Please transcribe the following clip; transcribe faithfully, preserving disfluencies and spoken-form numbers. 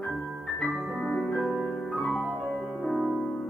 (no speech)